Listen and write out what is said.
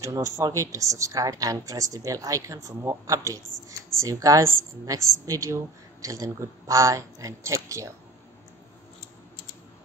Do not forget to subscribe and press the bell icon for more updates. See you guys in the next video. Till then, goodbye and take care.